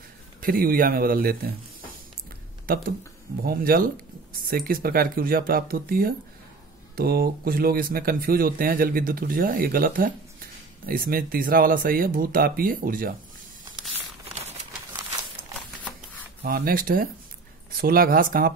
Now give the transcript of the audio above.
फिर यूरिया में बदल देते हैं। तप्त भौम जल से किस प्रकार की ऊर्जा प्राप्त होती है? तो कुछ लोग इसमें कंफ्यूज होते हैं, जल विद्युत ऊर्जा, ये गलत है। इसमें तीसरा वाला सही है, भूतापीय ऊर्जा। हाँ, नेक्स्ट है, सोला घास कहाँ